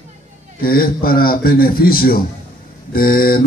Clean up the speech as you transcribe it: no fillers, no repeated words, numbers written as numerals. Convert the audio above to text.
Que es para beneficio de